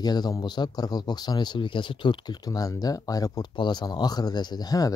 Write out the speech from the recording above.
Keladigan bo'lsak, Qoraqalpog'iston Respublikasi To'rtko'l tumanida aeroport polosani oxirida desa hamma.